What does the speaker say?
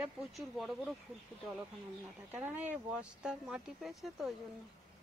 প্রচুর বড় বড় ফুল ফুটে অলকানন্দাটা, কেননা এই বস্তার মাটি পেয়েছে তো ওই জন্য।